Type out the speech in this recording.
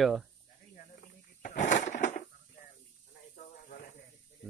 Yo.